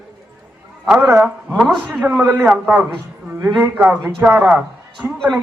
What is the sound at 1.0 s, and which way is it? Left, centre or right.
Speech, right.